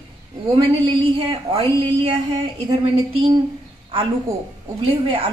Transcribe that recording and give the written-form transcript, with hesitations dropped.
वो मैंने ले ली है, ऑयल ले लिया है। इधर मैंने 3 आलू को, उबले हुए आलू।